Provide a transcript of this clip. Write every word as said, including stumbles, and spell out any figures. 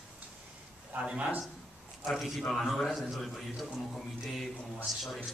Además, participaban obras dentro del proyecto como comité, como asesor.